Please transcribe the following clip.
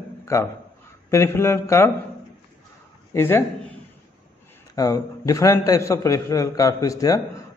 Curve. Peripheral curve is a different types of peripheral curve is there.